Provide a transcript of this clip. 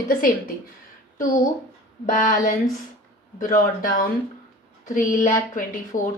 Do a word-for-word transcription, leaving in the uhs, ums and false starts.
The same thing to balance brought down three lakh twenty four.